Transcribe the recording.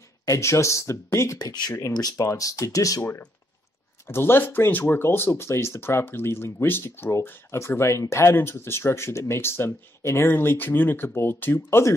adjusts the big picture in response to disorder. The left brain's work also plays the properly linguistic role of providing patterns with a structure that makes them inherently communicable to other